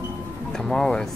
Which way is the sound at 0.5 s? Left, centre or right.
Centre.